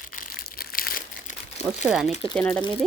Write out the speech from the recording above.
వస్తుందా నీకు తినడం ఇది?